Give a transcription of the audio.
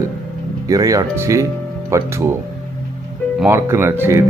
இறையாட்சியை பற்றுவோம். Mark நற்செய்தி.